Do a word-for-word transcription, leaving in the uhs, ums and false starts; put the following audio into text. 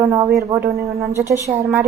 ನೋವಿರ್ಬೋದು, ನೀವು ನನ್ನ ಜೊತೆ ಶೇರ್ ಮಾಡಿ.